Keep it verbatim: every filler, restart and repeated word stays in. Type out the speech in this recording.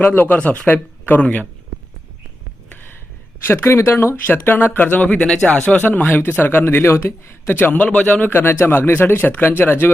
लवकर सबस्क्राईब करून घ्या. शेतकरी मित्रांनो, शेतकऱ्यांना कर्जमाफी देण्याचे आश्वासन महायुती सरकारने दिले होते. त्याची अंमलबजावणी करण्याच्या मागणीसाठी शेतकऱ्यांचे राज्य.